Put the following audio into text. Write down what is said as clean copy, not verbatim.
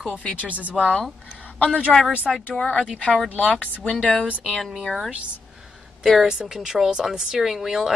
Cool features as well. On the driver's side door are the powered locks, windows, and mirrors. There are some controls on the steering wheel.